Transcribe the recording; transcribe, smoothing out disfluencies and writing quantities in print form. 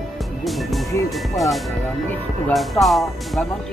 Iku berfungsi cepet, lah iki setunggal tok, tunggal.